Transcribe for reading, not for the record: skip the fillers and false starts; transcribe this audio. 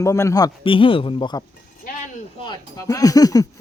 บ่แม่นฮอดปีฮื้อพุ่นบ่ครับ งานฮอดประมาณ